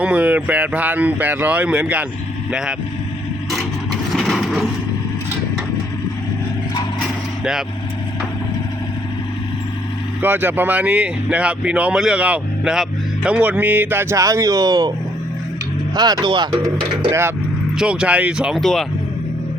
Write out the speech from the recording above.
28,800เหมือนกันนะครับ นะครับ ก็จะประมาณนี้นะครับ พี่น้องมาเลือกเอานะครับ ทั้งหมดมีตาช้างอยู่ 5 ตัวนะครับ โชคชัย 2 ตัว